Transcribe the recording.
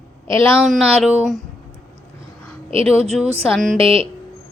ఎలా ఉన్నారు? ఈరోజు సండే.